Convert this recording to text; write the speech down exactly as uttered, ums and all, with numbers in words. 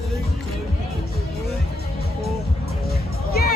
Three, four.